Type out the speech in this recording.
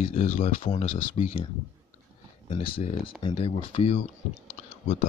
These Israelite foreigners are speaking. And it says, and they were filled with the